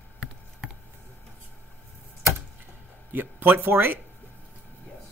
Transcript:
Yep, 0.48? Yes.